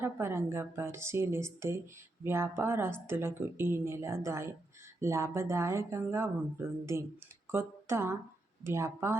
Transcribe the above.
పరంగా పరిశీలిస్తే వ్యాపారస్తులకు ఈ నెల లాభదాయకంగా ఉంటుంది. కొత్త వ్యాపార.